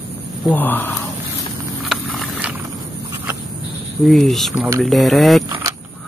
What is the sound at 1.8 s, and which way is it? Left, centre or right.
Horse, centre.